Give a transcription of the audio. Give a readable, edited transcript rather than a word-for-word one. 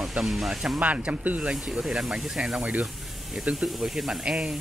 Tầm 130 đến 140 là anh chị có thể lăn bánh chiếc xe này ra ngoài đường. Thì tương tự với phiên bản E.